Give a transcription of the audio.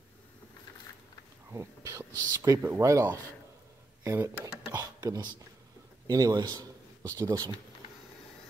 I'm gonna scrape it right off. And it, oh goodness. Anyways, let's do this one.